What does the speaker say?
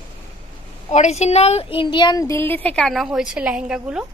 Original Indian Delhi থেকে আনা হয়েছে লেহেঙ্গাগুলো।